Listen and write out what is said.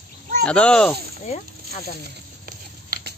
Ado. Adan.